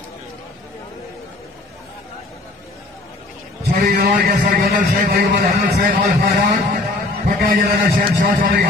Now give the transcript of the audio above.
चौधरी नवाज कैसर गोंदल साहब, भाई उमर हजरत साहब, आल फरहान पक्का जलाना शहनशाह चौधरी।